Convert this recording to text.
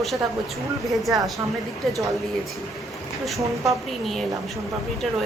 বসে থাকবো, চুল ভেজা, সামনের দিকটা জল দিয়েছি, একটু সোনপাপড়ি নিয়ে এলাম, সোনপাপড়িটা রয়ে।